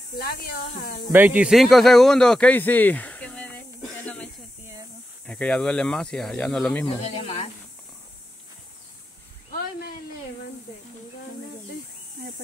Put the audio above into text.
25 segundos, Casey. Que me deslicé, no me eché tierra. Es que ya duele más, ya no es lo mismo. Duele más. Hoy me levanté con ganas de...